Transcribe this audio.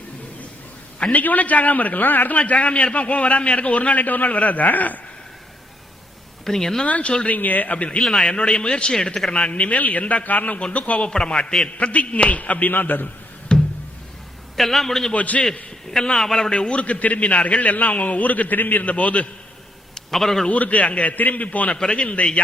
அன்னைக்கு வேணா சாகாம இருக்கலாம், அடுத்த நாள் சாகாமையா இருப்பான், கோவம் வராமையா இருக்கும், ஒரு நாள் ஒரு நாள் வராதா? அப்ப நீங்க என்னதான் சொல்றீங்க அப்படின்னு, இல்ல நான் என்னுடைய முயற்சியை எடுத்துக்கிறேன், நான் இனிமேல் எந்த காரணம் கொண்டும் கோபப்பட மாட்டேன், பிரதிஜை அப்படின்னா தரும். எல்லாம் முடிஞ்சு போச்சு. எல்லாம் அவர்களுடைய ஊருக்கு திரும்பினார்கள். எல்லாம் அவங்க ஊருக்கு திரும்பி இருந்த போது அவர்கள் ஊருக்கு அங்க திரும்பி போன பிறகு இந்த